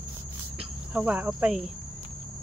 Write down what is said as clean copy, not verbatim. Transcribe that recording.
เพราะว่าเอาไป